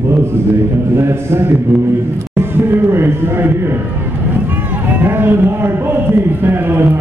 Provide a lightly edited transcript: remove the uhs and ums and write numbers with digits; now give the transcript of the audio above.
Close as they come to that second buoy. Canoe race right here. Paddling hard, both teams paddling hard.